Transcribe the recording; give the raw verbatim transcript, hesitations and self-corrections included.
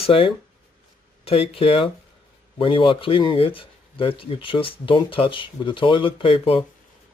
Same, take care when you are cleaning it that you just don't touch with the toilet paper.